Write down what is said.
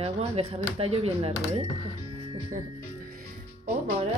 Agua, dejar el tallo bien largo, ¿eh? Oh, ahora.